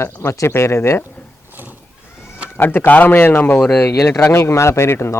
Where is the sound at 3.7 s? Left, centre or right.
Left.